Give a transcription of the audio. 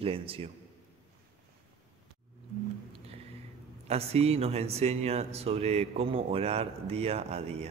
Silencio. Así nos enseña sobre cómo orar día a día.